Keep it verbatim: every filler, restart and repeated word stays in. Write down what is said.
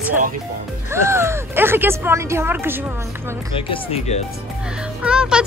Աղի պանիր։ Եղեք, այս պանիրի համար գժվում ենք մենք։ Մեկ է Սնիկերս։ Բայց։